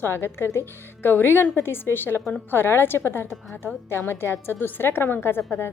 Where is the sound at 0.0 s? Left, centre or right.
Left.